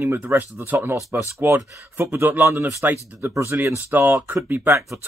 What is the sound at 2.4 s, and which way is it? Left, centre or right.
Speech, right.